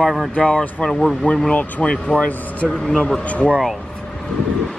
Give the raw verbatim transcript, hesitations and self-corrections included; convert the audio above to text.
five hundred dollars. Find a word win, win all twenty prizes. Ticket number twelve.